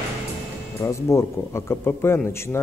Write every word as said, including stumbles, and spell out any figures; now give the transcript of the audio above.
Разборку А К П П начинаем.